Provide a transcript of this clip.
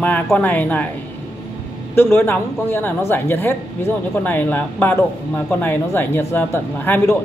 Mà con này lại tương đối nóng, có nghĩa là nó giải nhiệt hết. Ví dụ như con này là 3 độ mà con này nó giải nhiệt ra tận là 20 độ.